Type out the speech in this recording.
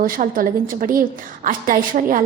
దోషాలు తొలగించబడి అష్టైశ్వర్యాలు.